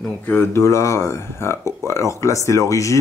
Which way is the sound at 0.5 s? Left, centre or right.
Left.